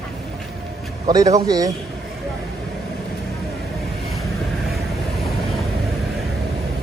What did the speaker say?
Có đi được không chị?